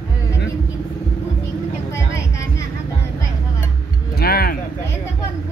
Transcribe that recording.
กิน กิน ผู้สิงมันจะไปไว การงานเฮาก็เดินไว เขาว่า งาน เห็นแต่คนผู